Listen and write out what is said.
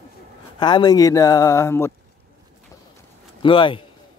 20.000 một người.